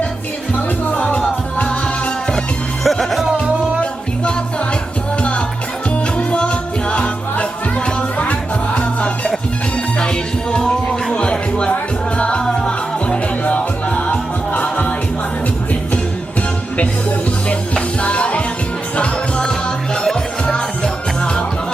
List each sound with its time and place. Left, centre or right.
0.5 s music: left
2.8 s music: centre
6.1 s music: left
11.1 s music: left
13.4 s music: left
18.0 s music: left